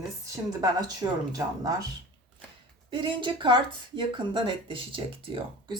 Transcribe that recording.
Şimdi ben açıyorum canlar. Birinci kart yakında netleşecek diyor.